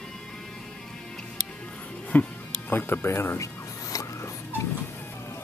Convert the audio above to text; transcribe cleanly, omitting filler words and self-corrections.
I like the banners.